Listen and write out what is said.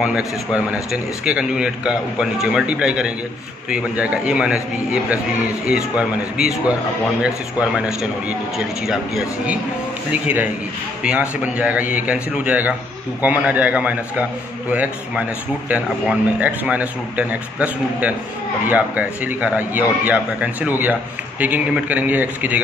में x square minus 10, इसके conjugate का ऊपर नीचे मल्टीप्लाई करेंगे तो ये बन जाएगा a minus b a plus b means a square minus b square upon में x square minus 10, और ये नीचे वाली चीज़ आपकी ऐसी ही लिखी रहेगी। तो यहाँ से बन जाएगा, ये कैंसिल हो जाएगा, 2 कॉमन आ जाएगा माइनस का, तो x minus root 10 upon में x minus root 10 x plus root 10, और ये आपका ऐसे लिखा रहा, ये और ये आपका कैंसिल हो गया। टेकिंग लिमिट करेंगे, x की जगह।